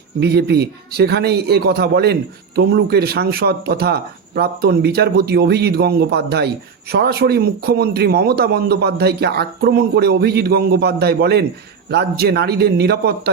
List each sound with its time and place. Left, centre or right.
0.2 s a man's voice: right